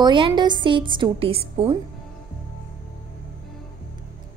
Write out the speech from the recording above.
Coriander seeds 2 teaspoon.